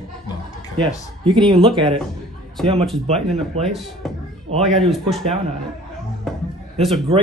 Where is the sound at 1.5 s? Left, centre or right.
Centre.